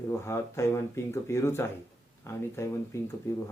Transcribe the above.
पेरू हा Taiwan pink पेरूच आहे आणि तैवान पिंक पेरू.